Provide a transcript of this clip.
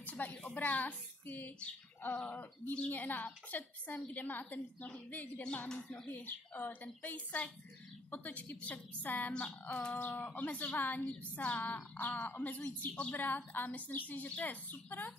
Třeba i obrázky, výměna před psem, kde máte mít nohy vy, kde má mít nohy ten pejsek, otočky před psem, omezování psa a omezující obrat, a myslím si, že to je super.